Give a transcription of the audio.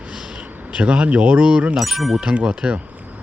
제가 한 열흘은 낚시를 못한 것 같아요.